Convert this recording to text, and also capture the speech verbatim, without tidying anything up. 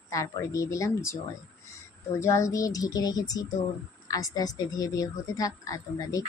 তারপরে দিয়ে দিলাম জল। তো জল দিয়ে ঢেকে রেখেছি, তো আস্তে আস্তে ধীরে ধীরে হতে থাক আর তোমরা দেখ।